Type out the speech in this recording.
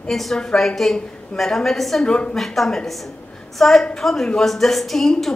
Instead of writing Meta Medicine, wrote Mehta Medicine. So I probably was destined to